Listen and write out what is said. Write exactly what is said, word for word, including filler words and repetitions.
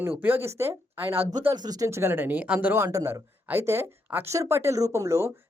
ఉపయోగిస్తే ఆయన అద్భుతాలు సృష్టించగలడని అందరూ అంటున్నారు. అయితే అక్షర్ పటేల్ రూపంలో.